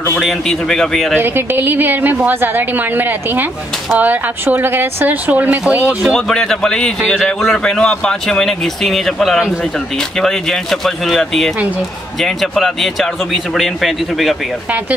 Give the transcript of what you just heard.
रुपये 30 रुपए का पेयर है। ये देखिए डेली वेयर में बहुत ज्यादा डिमांड में रहती हैं। और आप शोल वगैरह सर, शोल में कोई बहुत बढ़िया चप्पल है ये, रेगुलर पहनो आप 5-6 महीने घिसती नहीं है चप्पल, आराम से चलती है। इसके बाद ये जेंट्स चप्पल शुरू हो जाती है। जेंट्स चप्पल आती है 420 रुपये, 35 रुपए का पेयर। 35।